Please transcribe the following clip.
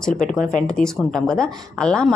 పెట్టుకొని ఫ్రంట్ తీసుకుంటాం కదా, అలా.